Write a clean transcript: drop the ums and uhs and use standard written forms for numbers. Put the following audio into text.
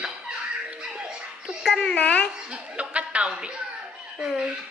똑같네. 응, 똑같다 우리. 응.